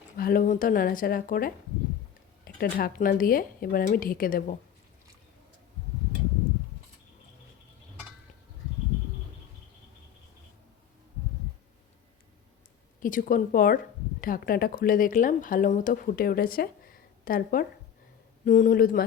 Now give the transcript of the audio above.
ভালো মতো নাড়াচাড়া করে একটা ঢাকনা দিয়ে এবার আমি ঢেকে দেব। কিছুক্ষণ পর ঢাকনাটা খুলে দেখলাম ভালো মতো ফুটে উঠেছে। তারপর নুন হলুদ।